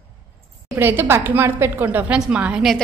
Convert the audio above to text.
ఇప్పుడైతే బట్టలు మడత పెట్టుకుంటాం ఫ్రెండ్స్. మా ఆయన అయితే